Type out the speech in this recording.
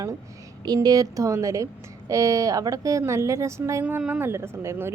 എന്റെ ഒരു തോന്നൽ. അവിടെയൊക്കെ നല്ല രസമുണ്ടായിരുന്നു പറഞ്ഞാൽ നല്ല രസമുണ്ടായിരുന്നു.